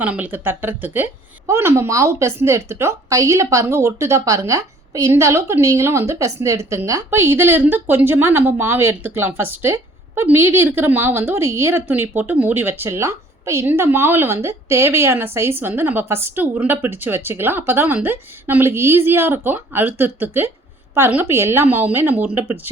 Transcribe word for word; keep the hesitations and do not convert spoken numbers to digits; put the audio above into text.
நம்மளுக்கு தட்டுறதுக்கு. இப்போ நம்ம மாவு பிசைந்து எடுத்துட்டோம். கையில் பாருங்கள், ஒட்டுதான் பாருங்கள். இப்போ இந்த அளவுக்கு நீங்களும் வந்து பிசைந்து எடுத்துங்க. இப்போ இதிலிருந்து கொஞ்சமாக நம்ம மாவு எடுத்துக்கலாம் ஃபஸ்ட்டு. இப்போ மீதி இருக்கிற மாவு வந்து ஒரு ஈர துணி போட்டு மூடி வச்சிடலாம். இப்போ இந்த மாவில் வந்து தேவையான சைஸ் வந்து நம்ம ஃபஸ்ட்டு உருண்டை பிடிச்சி வச்சுக்கலாம். அப்போ தான் வந்து நம்மளுக்கு ஈஸியாக இருக்கும் அழுத்துறதுக்கு. பாருங்கள், இப்போ எல்லா மாவுமே நம்ம உருண்டை பிடிச்சி.